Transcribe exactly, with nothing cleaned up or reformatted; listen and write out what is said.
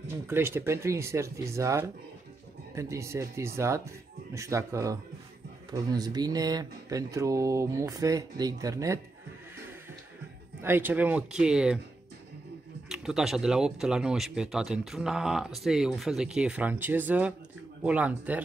Un clește pentru insertizar, pentru insertizat, nu știu dacă pronunț bine, pentru mufe de internet. Aici avem o cheie, tot așa, de la opt la nouăsprezece, toate într-una. Asta e un fel de cheie franceză, o lanternă.